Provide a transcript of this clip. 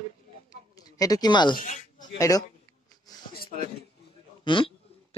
সেইটো কি মাল এইটো?